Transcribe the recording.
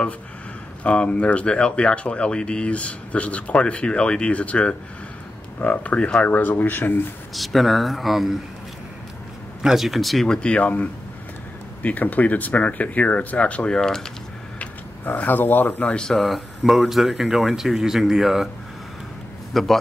There's the actual LEDs. There's quite a few LEDs. It's a pretty high resolution spinner. As you can see with the completed spinner kit here, it's actually has a lot of nice modes that it can go into using the button.